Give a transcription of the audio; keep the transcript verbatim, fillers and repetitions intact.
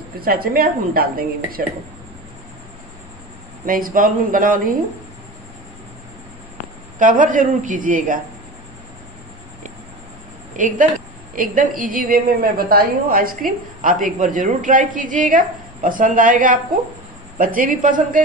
सांचे में आप हम डाल देंगे मिक्सचर को। मैं इस बाउल में बना रही हूँ। कवर जरूर कीजिएगा। एकदम एकदम इजी वे में मैं बताई हूँ आइसक्रीम। आप एक बार जरूर ट्राई कीजिएगा, पसंद आएगा आपको, बच्चे भी पसंद करेंगे।